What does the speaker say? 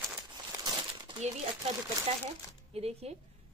ये भी अच्छा दुपट्टा है, ये देखिए।